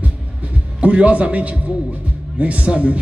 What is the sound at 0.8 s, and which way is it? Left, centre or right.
A man's voice, right.